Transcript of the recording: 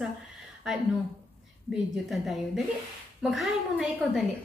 Sa ano, video ta dayo. Dali, mag-hi muna ikaw, dali.